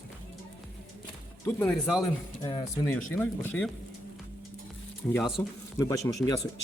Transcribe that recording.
Тут ми нарізали свиний ошийок, м'ясо. Ми бачимо, що м'ясо.